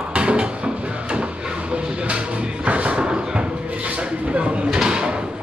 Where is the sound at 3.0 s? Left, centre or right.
Right.